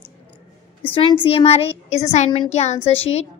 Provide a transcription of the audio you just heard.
Students, ये हमारे इस असाइनमेंट की आंसर शीट।